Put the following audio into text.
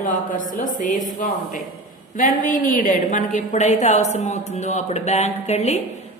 లాకర్స్లో సేఫ్గా ఉంటాయి. When we needed, మనకి ఎప్పుడైతే అవసరం అవుతుందో అప్పుడు బ్యాంక్కి వెళ్ళి.